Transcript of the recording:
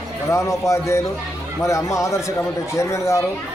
ప్రధానోపాధ్యాయులు, మరి అమ్మ ఆదర్శ కమిటీ చైర్మన్ గారు.